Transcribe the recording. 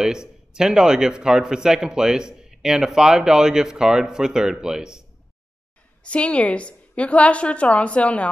Place, $10 gift card for second place, and a $5 gift card for third place. Seniors, your class shirts are on sale now.